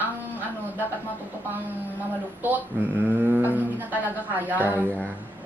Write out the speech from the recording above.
Ang ano, dapat matuto kang mamaluktot. Pag hindi na talaga kaya. Kaya.